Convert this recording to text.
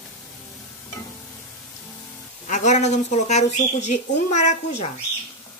Agora nós vamos colocar o suco de um maracujá.